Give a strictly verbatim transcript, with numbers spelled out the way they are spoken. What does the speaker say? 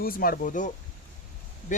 Use ಮಾಡ್ಬೋದು.